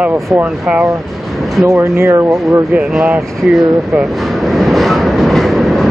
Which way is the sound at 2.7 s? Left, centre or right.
Centre.